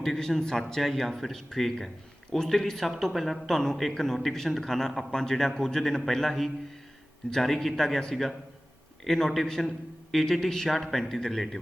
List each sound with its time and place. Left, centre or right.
0.0 s a man's voice: centre
0.6 s a man's voice: centre